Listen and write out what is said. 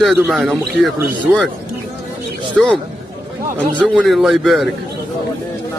شاهدوا معنا هما كياكلوا الزواج، شفتوهم مزونين الله يبارك.